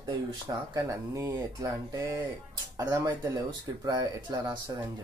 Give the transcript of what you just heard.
చూసిన, కానీ అన్నీ ఎట్లా అంటే అర్థమైతే లేవు స్క్రిప్ట్ ఎట్లా రాస్తుంది అని.